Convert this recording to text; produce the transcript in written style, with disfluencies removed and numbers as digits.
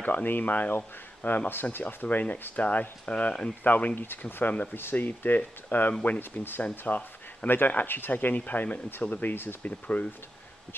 Got an email. I sent it off the very next day, and they'll ring you to confirm they've received it when it's been sent off. And they don't actually take any payment until the visa's been approved, which